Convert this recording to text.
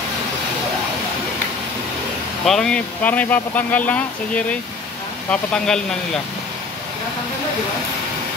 Parang ipapatanggal na nga sa Jerry. Papatanggal na nila. Tinatanggal na, di ba?